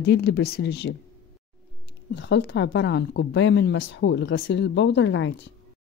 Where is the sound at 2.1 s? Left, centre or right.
Left.